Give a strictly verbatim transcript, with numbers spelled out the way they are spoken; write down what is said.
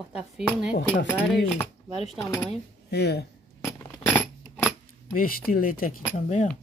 Porta-fio, né? Tem vários, vários tamanhos. É. Vê estilete aqui também, ó.